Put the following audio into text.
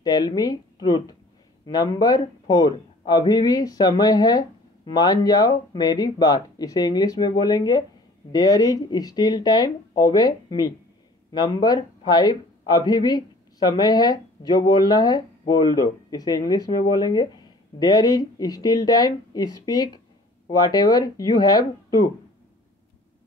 Tell me truth. Number 4, अभी भी समय है, मान जाओ मेरी बात। इसे इंग्लिश में बोलेंगे there is still time, obey me. Number 5, अभी भी समय है, जो बोलना है बोल दो। इसे इंग्लिश में बोलेंगे there is still time, speak whatever you have to.